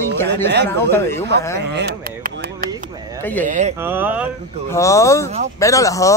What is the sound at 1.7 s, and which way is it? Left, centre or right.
Speech, right.